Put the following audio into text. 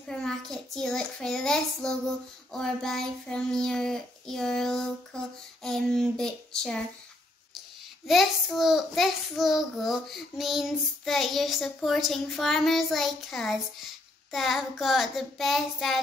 Supermarkets, you look for this logo or buy from your local butcher. This logo means that you're supporting farmers like us that have got the best.